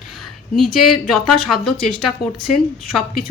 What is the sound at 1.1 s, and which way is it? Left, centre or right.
Speech, centre.